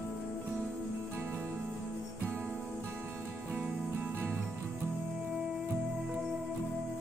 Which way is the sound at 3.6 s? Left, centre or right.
Right.